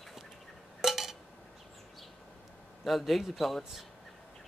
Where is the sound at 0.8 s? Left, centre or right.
Centre.